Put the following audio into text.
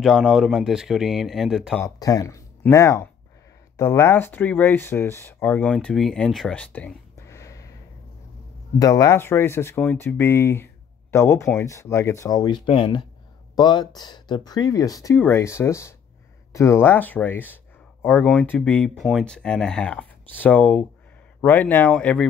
John Odom and Discodean in the top 10. Now, the last three races are going to be interesting. The last race is going to be double points, like it's always been, but the previous two races to the last race are going to be points and a half. So right now, every